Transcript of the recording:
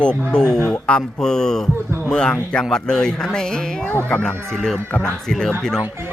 กดู่ อำเภอเมือง จังหวัดเลย ฮะแนว กำลังสิเริ่ม กำลังสิเริ่มพี่น้อง